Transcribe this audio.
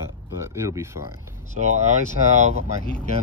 But it'll be fine. So I always have my heat gun.